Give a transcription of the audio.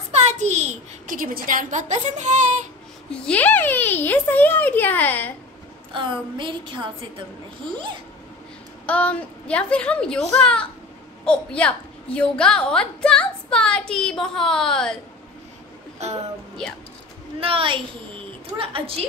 Party, क्योंकि मुझे dance बहुत पसंद है। ये सही आइडिया है। मेरे ख्याल से तो नहीं। या फिर हम योगा, ओ या योगा और डांस पार्टी माहौल। या नहीं, थोड़ा अजीब।